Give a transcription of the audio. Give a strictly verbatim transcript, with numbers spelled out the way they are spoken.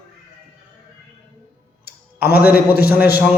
আমাদের এই প্রতিষ্ঠানের সঙ্গে।